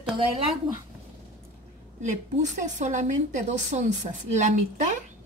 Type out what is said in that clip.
Toda el agua. Le puse solamente 2 onzas, la mitad.